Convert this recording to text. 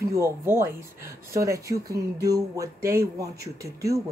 You a voice so that you can do what they want you to do.